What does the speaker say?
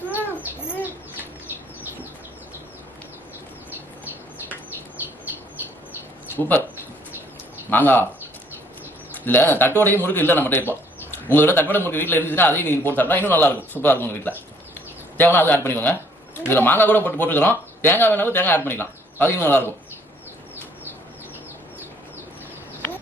Super மாங்காய். இல்லை தட்டோடையும் முறுக்கு இல்லை நம்மகிட்ட இப்போ. உங்கள்கிட்ட தட்டோட முறுக்கு வீட்டில் இருந்துச்சுன்னா அதையும் நீங்கள் போட்டு சாப்பிட்டா இன்னும் நல்லா இருக்கும், சூப்பராக இருக்கும். உங்கள் வீட்டில் தேவைன்னா அது ஆட் பண்ணிக்கோங்க. இதில் மாங்காய் கூட போட்டுக்கிறோம். தேங்காய் வேணாலும் தேங்காய் ஆட் பண்ணிக்கலாம், அது இன்னும் நல்லாயிருக்கும்.